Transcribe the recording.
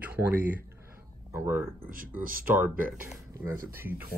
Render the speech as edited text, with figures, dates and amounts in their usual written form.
T20 or star bit, and that's a T20.